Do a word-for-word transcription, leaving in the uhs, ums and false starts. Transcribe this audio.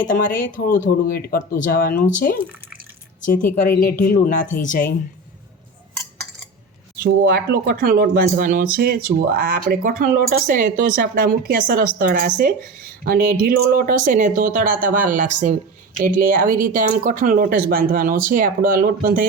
તમારે થોડું થોડું એડ કરતું જવાનું છે, જેથી કરીને ઢીલું ના થઈ જાય. જુઓ, આટલો કઠણ લોટ બાંધવાનો છે. જુઓ, આ આપણે કઠણ લોટ હશે ને તો જ આપણા મુઠિયા સરસ તળાશે અને ઢીલો લોટ હશે ને તો તળાતા વાર લાગશે. એટલે આવી રીતે આમ કઠણ લોટ જ બાંધવાનો છે. આપણો આ લોટ બંધાઈ.